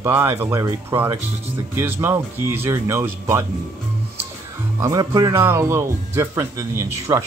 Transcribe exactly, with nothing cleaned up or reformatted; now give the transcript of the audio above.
By Volari Products. It's the Gizmo Geezer Nose Button. I'm going to put it on a little different than the instructions.